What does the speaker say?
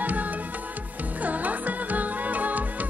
Comment ça va?